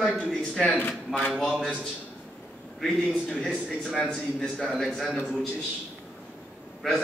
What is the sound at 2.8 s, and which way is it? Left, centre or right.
A man's voice, centre.